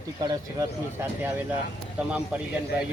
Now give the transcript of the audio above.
કળશ રથની સાથે આવેલા તમામ પરિજન ભાઈઓ.